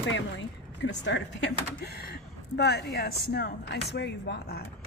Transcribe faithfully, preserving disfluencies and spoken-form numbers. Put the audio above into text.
Family. I'm gonna start a family. But yes, no, I swear you've bought that.